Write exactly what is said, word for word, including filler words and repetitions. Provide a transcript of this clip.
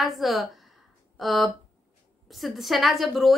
शहनाज जब रो।